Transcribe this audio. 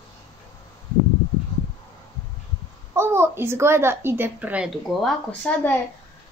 Ovo izgleda ide predugo. Ovako sada je.